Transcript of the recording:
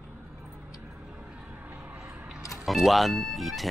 One eternity.